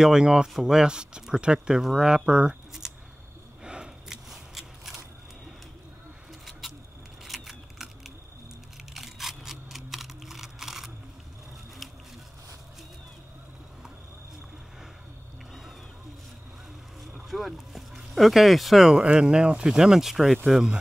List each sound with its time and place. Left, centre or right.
0.0 s speech: centre
3.6 s a sound: centre
4.3 s scissors: centre
7.2 s a sound: centre
8.9 s camera: centre
17.3 s speech: centre